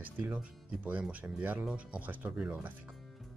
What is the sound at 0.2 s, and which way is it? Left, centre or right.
Speech, right.